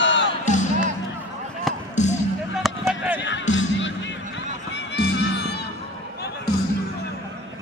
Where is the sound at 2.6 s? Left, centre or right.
Centre.